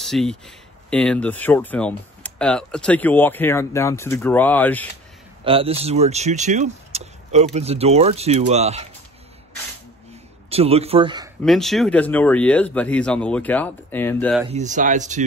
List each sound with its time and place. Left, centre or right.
0.0 s speech: centre
5.4 s speech: centre
10.5 s a man's voice: centre
11.4 s speech: centre
14.5 s speech: right